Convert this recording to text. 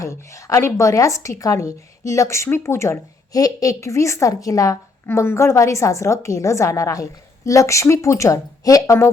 आणि बऱ्याच ठिकाणी लक्ष्मीपूजन हे 21 तारखेला मंगळवारी साजरं केलं जाणार आहे. लक्ष्मीपूजन हे.